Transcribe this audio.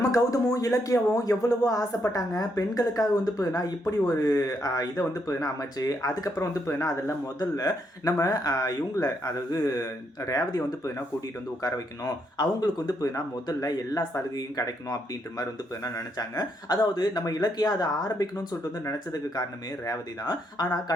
நம்ம கௌதமும் இலக்கியாவும் எவ்வளவோ ஆசைப்பட்டாங்க. பெண்களுக்காக வந்து பார்த்தீங்கன்னா இப்படி ஒரு இத வந்து பார்த்தீங்கன்னா அமைச்சு, அதுக்கப்புறம் வந்து பார்த்தீங்கன்னா அதில முதல்ல நம்ம இவங்கள அதாவது ரேவதிய வந்து பார்த்தீங்கன்னா கூட்டிட்டு வந்து உட்கார வைக்கணும். அவங்களுக்கு வந்து பார்த்தீங்கன்னா முதல்ல எல்லா சலுகையும் கிடைக்கணும் அப்படின்ற மாரி வந்து பார்த்தீங்கன்னா நெனச்சாங்க. அதாவது நம்ம இலக்கியா அத ஆரம்பிக்கணும்னு சொல்லிட்டு வந்து நெனச்சதுக்கு காரணமே ரேவதி தான். ஆனா